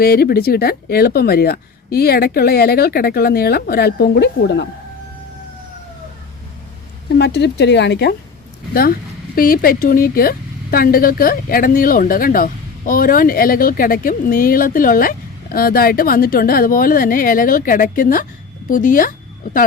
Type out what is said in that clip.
വേര് പിടിച്ചു കിട്ടാൻ എളുപ്പം വരിക. ഈ ഇടയ്ക്കുള്ള ഇലകൾക്കിടയ്ക്കുള്ള നീളം ഒരല്പം കൂടി കൂടണം. മറ്റൊരു ചെടി കാണിക്കാം. ഇതാ ഇപ്പം ഈ പെറ്റൂണിയക്ക് തണ്ടുകൾക്ക് ഇടനീളമുണ്ട് കണ്ടോ. ഓരോ ഇലകൾക്കിടയ്ക്കും നീളത്തിലുള്ള ഇതായിട്ട് വന്നിട്ടുണ്ട്. അതുപോലെ തന്നെ ഇലകൾക്കിടയ്ക്കുന്ന പുതിയ